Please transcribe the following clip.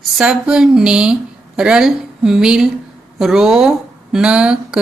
सब ने रल मिल रौनक।